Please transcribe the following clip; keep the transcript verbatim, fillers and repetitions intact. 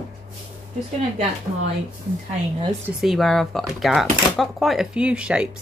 Just gonna get my containers to see where I've got a gap. So I've got quite a few shapes.